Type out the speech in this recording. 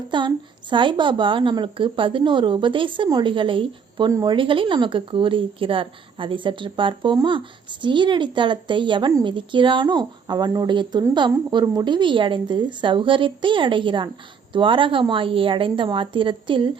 தான் சாய்பாபா நம்மளுக்கு 11 உபதேச மொழிகளை பொன்மொழிகளில் நமக்கு கூறியிருக்கிறார். அதை சற்று பார்ப்போமா? ஸ்ரீரடி தலத்தை எவன் மிதிக்கிறானோ அவனுடைய துன்பம் ஒரு முடிவை அடைந்து சௌகரியத்தை அடைகிறான். துவாரகமாயை அடைந்த மாத்திரத்தில்.